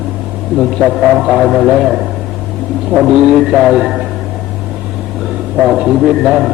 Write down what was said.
หลุดจากความตายมาแล้ว ก็ดีใจ ว่าชีวิตนั้น